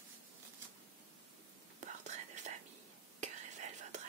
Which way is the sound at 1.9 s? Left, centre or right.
Right.